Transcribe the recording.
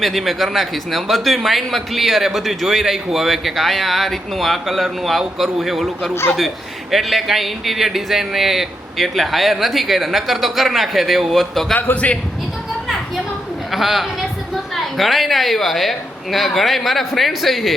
ધીમે કરી નાખીશ ને બધું માઇન્ડમાં ક્લિયર હે, બધું જોઈ રાખ્યું હવે કે અહીંયા આ રીતનું, આ કલરનું આવું કરવું છે, ઓલું કરવું, બધું. એટલે કાંઈ ઇન્ટિરિયર ડિઝાઇનને એટલે હાયર નથી કર્યા, નકર તો કરી નાખે તેવું હોત તો. કા ખુશી? એ તો કરી નાખી, એમાં શું હે? હા. મેસેજ નહોતા આવ્યા. ઘણાય ના આવ્યા હે ને, ઘણાય મારા ફ્રેન્ડ્સ છે.